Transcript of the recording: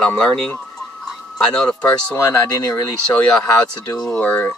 I'm learning. I know the first one I didn't really show y'all how to do or